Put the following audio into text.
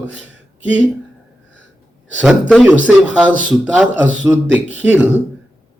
की संत योसेफ हा सुतार असून देखील.